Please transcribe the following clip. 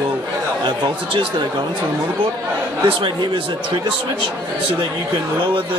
Voltages that are going through the motherboard. This right here is a trigger switch so that you can lower the